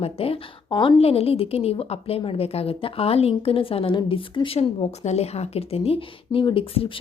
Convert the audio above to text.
ಮತ್ತು ಆನ್ಲೈನಲ್ಲಿ ಇದಕ್ಕೆ ನೀವು ಅಪ್ಲೈ ಮಾಡಬೇಕಾಗುತ್ತೆ. ಆ ಲಿಂಕನ್ನು ಸಹ ನಾನು ಡಿಸ್ಕ್ರಿಪ್ಷನ್ ಬಾಕ್ಸ್ನಲ್ಲಿ ಹಾಕಿರ್ತೀನಿ. ನೀವು ಡಿಸ್ಕ್ರಿಪ್ಷನ್.